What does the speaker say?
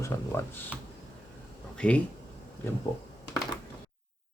Watts. Okay? Yan po.